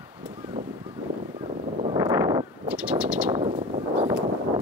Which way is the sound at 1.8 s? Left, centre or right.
Centre.